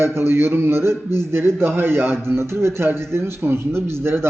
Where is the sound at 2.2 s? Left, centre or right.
Right.